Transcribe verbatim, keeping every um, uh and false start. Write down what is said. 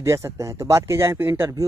दे सकते हैं। तो बात की जाए यहाँ पे इंटरव्यू।